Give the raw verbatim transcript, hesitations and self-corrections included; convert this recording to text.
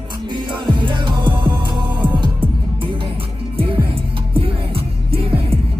Y yo le llego. Dime, dime, dime, dime.